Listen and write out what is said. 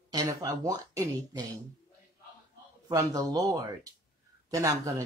And if I want anything from the Lord, then I'm going to